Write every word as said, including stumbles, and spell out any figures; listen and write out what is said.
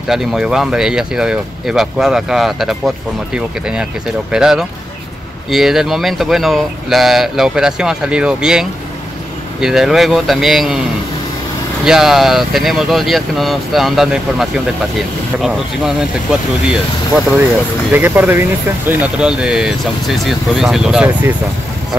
Hospital Moyobamba, ella ha sido evacuada acá a Tarapoto por motivo que tenía que ser operado. Y desde el momento, bueno, la, la operación ha salido bien y desde luego también ya tenemos dos días que no nos están dando información del paciente. Aproximadamente cuatro días. Cuatro días. Cuatro días. ¿De qué parte viniste? Soy natural de San José Sisa, provincia de Dorado. Sisa.